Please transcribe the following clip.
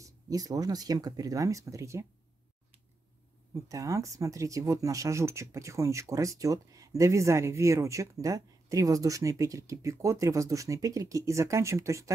Несложно, схемка перед вами, смотрите. Так, смотрите, вот наш ажурчик потихонечку растет. Довязали веерочек, да, 3 воздушные петельки пико, 3 воздушные петельки и заканчиваем точно